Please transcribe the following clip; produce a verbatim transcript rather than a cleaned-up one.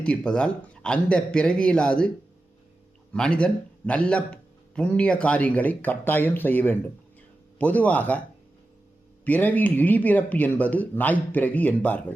இருப்பதால் அந்த பிறவியிலாது மனிதன் நல்ல புண்ணிய காரியங்களை கட்டாயம் செய்ய வேண்டும். பொதுவாக பிறவியில் இழிபிறப்பு என்பது நாய்ப்பிறவி என்பார்கள்.